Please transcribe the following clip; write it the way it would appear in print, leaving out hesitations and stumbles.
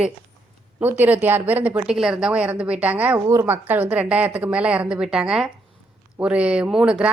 126 பேர் இந்த பெட்டிக்குள்ளே இருந்தவங்க இறந்து போயிட்டாங்க. ஊர் மக்கள் வந்து 2000க்கு மேலே இறந்து போயிட்டாங்க. ஒரு 3 கிராம.